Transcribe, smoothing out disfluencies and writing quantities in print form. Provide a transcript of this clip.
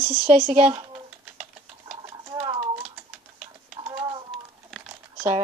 His face again? No. No. Sorry.